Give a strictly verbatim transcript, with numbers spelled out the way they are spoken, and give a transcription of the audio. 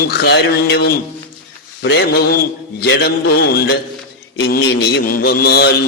കാരുണ്യവും പ്രേമവും ജഡം പൂണ്ട് ഇങ്ങിനിയും വന്നാൽ.